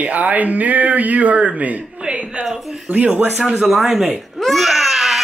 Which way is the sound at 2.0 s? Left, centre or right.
Right.